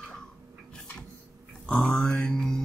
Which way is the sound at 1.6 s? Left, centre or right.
Centre.